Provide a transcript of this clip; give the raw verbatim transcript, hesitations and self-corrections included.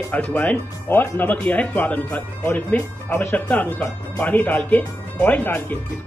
अजवाइन और नमक लिया है स्वाद अनुसार, और इसमें आवश्यकता अनुसार पानी डाल के, ऑयल डाल के।